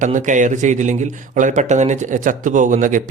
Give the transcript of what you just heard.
പെട്ടെന്ന് കെയർ ചെയ്തില്ലെങ്കിൽ വളരെ പെട്ടെന്ന് തന്നെ ചത്തുപോകുന്ന ഗപ്പി.